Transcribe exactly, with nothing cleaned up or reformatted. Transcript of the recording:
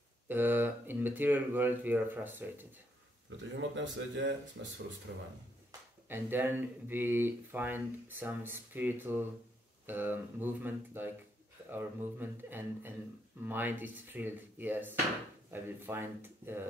Uh, in material world we are frustrated. Protože v hmotném světě jsme sfrustrovaní. And then we find some spiritual um, movement like our movement, and, and mind is thrilled. Yes, I will find uh,